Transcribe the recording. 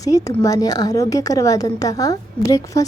ತುಂಬಾ ಆರೋಗ್ಯಕರವಾದಂತಹ ಬ್ರೇಕ್ಫಾಸ್ಟ್.